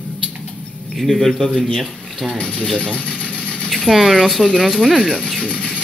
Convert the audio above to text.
Ils ne veulent pas venir. Pourtant, je les attends. Tu prends un lance-grenade là.